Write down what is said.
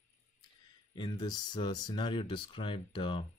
In this scenario described